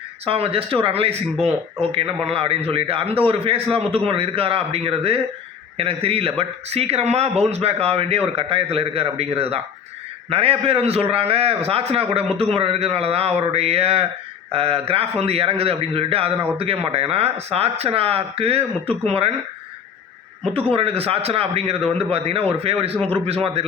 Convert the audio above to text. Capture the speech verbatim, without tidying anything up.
So அவங்க just ஒரு analysing போவோம், ஓகே என்ன பண்ணலாம் அப்படின்னு சொல்லிட்டு அந்த ஒரு ஃபேஸில் முத்துக்குமரன் இருக்காரா அப்படிங்கிறது எனக்கு தெரியல. பட் சீக்கிரமாக பவுன்ஸ் பேக் ஆக வேண்டிய ஒரு கட்டாயத்தில் இருக்கார் அப்படிங்கிறது தான். நிறைய பேர் வந்து சொல்கிறாங்க, சாச்சனா கூட முத்துக்குமரன் இருக்கிறதுனால தான் அவருடைய கிராஃப் வந்து இறங்குது அப்படின்னு சொல்லிட்டு. அதை நான் ஒத்துக்கவே மாட்டேன். ஏன்னா சாச்சனாக்கு முத்துக்குமரன், முத்துக்குமரனுக்கு சாச்சனா அப்படிங்கிறது வந்து பார்த்தீங்கன்னா ஒரு ஃபேவரிசமும் குரூப்பிசமாக தெரியல.